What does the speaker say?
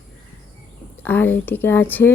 আর এদিকে আছে।